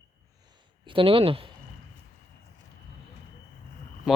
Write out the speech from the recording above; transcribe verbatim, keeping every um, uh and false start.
İki tane kan.